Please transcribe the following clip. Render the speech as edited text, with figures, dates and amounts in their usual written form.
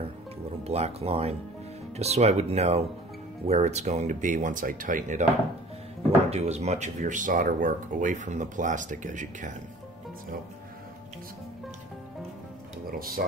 A little black line, just so I would know where it's going to be once I tighten it up. You want to do as much of your solder work away from the plastic as you can. So, a little solder.